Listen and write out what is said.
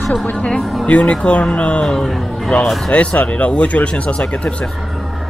შევკვეთე. Unicorn რაღაცა. ეს არის რა, უეჭველი შენს ასაკეთებს ეხლა.